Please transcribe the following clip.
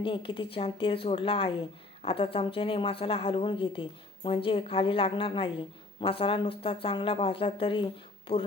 किती छान तेल सोडलं आहे. आता चमच्याने मसाला हलवून घेते, म्हणजे खाली लागणार नाही. मसाला नुसता चांगला भाजला तरी पूर्ण.